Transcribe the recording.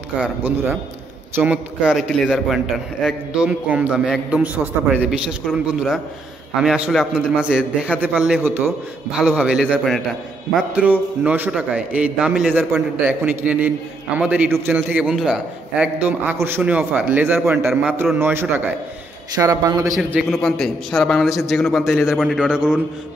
চমৎকার বন্ধুরা, চমৎকার একটি লেজার পয়েন্টার, একদম কম দামে, একদম সস্তা প্রাইসে। বিশ্বাস করবেন বন্ধুরা, আমি আসলে আপনাদের মাঝে দেখাতে পারলে হতো ভালোভাবে লেজার পয়েন্টারটা। মাত্র 900 টাকায় এই দামি লেজার পয়েন্টারটা এখনই কিনে নিন আমাদের ইউটিউব চ্যানেল থেকে বন্ধুরা। একদম আকর্ষণীয় offer, laser pointer মাত্র 900 টাকায়। সারা বাংলাদেশের যে কোনো প্রান্তে, সারা বাংলাদেশের যে কোনো প্রান্তে লেজার পয়েন্টারটি অর্ডার করুন।